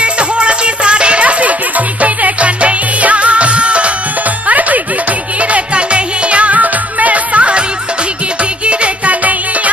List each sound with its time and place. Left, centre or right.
0.0 s music: right
8.6 s music: right